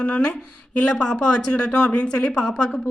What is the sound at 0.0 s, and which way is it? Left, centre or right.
Speech, left.